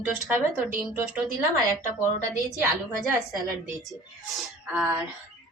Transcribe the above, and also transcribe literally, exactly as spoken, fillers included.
Toast খাবে, তো ডিম টোস্টও দিলাম, আর একটা পরোটা দিয়েছি, আলু ভাজা আর স্যালাড দিয়েছি। আর।